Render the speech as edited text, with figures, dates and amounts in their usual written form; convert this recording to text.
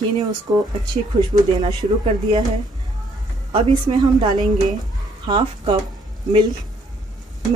घी ने उसको अच्छी खुशबू देना शुरू कर दिया है। अब इसमें हम डालेंगे half cup milk.